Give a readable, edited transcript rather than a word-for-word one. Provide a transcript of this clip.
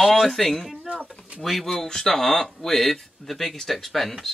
I think we will start with the biggest expense.